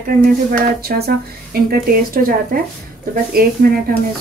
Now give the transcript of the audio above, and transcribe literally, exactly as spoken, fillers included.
करने से बड़ा अच्छा सा इनका टेस्ट हो जाता है। तो बस एक मिनट हम।